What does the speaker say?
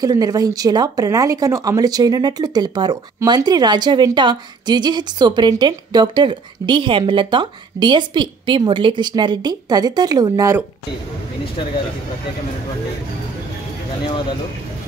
నిర్వహించేలా ప్రణాళికను అమలు చేయనున్నట్లు తెలిపారు. మంత్రి రాజా వెంట GGH superintendent doctor D Hemalatha, DSP P Muralikrishna Reddy తదితరులు ఉన్నారు. మినిస్టర్ గారికి ప్రత్యేకమైనటువంటి ధన్యవాదాలు.